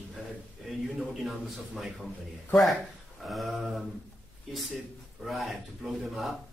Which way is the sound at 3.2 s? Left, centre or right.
Centre.